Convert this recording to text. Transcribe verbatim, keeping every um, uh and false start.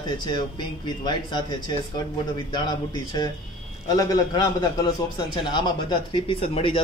છે, pink with white સાથે છે, skirt border with દાણા બુટી છે. અલગ અલગ ઘણા બધા કલર્સ ઓપ્શન છે ને આમાં બધા થ્રી પીસ જ મળી જશે.